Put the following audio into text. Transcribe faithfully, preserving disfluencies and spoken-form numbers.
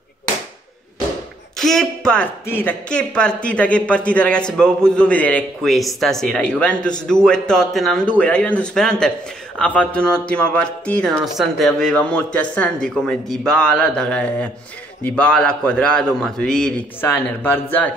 Che partita, che partita, che partita ragazzi abbiamo potuto vedere questa sera. Juventus due, Tottenham due. La Juventus veramente ha fatto un'ottima partita nonostante aveva molti assenti come Dybala, da, eh, Dybala, Cuadrado, Matuidi, Lichtsteiner, Barzagli.